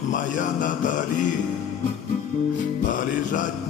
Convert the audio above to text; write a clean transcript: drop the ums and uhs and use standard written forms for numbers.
Моя Натали, полежать.